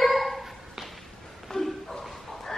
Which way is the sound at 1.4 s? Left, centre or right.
Centre.